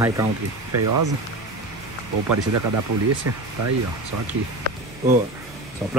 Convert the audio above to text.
High Country feiosa, ou parecida com a da polícia, tá aí, ó, só aqui. Ô, só pra